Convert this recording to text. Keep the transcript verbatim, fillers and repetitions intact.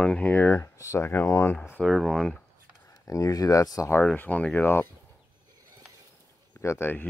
One here, second one, third one, and usually that's the hardest one to get up. Got that huge.